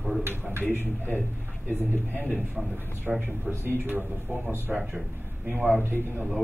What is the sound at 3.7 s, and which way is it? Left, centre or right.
Speech, right.